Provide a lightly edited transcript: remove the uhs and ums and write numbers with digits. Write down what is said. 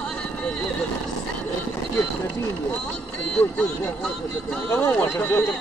Kesh në bindje, në kur kush dhe hoqë të. Edhe unë është.